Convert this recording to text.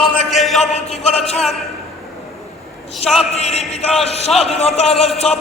অনেকেই অবনতি করেছেন। জাতির পিতা স্বাধীনতার।